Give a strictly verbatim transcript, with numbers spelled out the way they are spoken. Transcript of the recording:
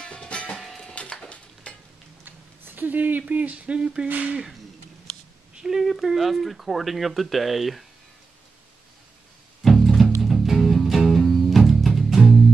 Sleepy, sleepy, sleepy. Last recording of the day.